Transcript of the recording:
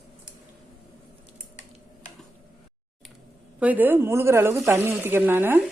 இப்போ இது முழுகிற அளவுக்கு தண்ணி ஊற்றிக்கிறேன் நான்.